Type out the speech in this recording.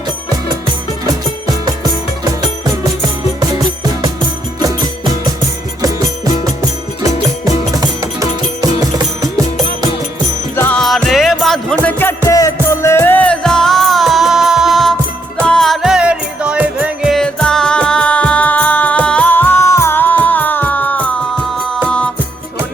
যারে বাঁধন কেটে চলে যা, যারে হৃদয় ভেঙে যা।